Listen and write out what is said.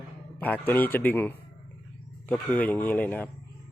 ปากตัวนี้จะดึง ก็พืออย่างนี้เลยนะครับ